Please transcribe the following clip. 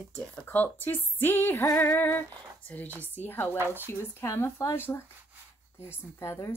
Difficult to see her. So did you see how well she was camouflaged? Look, there's some feathers.